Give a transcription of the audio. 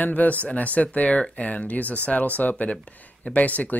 Canvas, and I sit there and use a saddle soap, and it basically